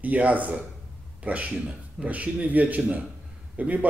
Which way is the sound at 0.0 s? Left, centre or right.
Right.